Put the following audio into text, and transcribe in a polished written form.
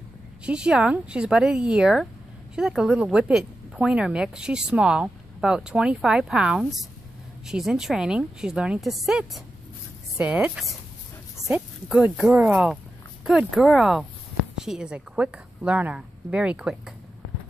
She's young. She's about a year. She's like a little whippet pointer mix. She's small, about 25 pounds. She's in training. She's learning to sit. Sit. Sit. Good girl. Good girl. She is a quick learner. Very quick.